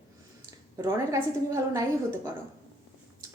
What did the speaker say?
রনের কাছে তুমি ভালো নাই হতে পারো।